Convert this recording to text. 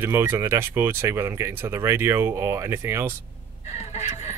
The modes on the dashboard, say whether I'm getting to the radio or anything else.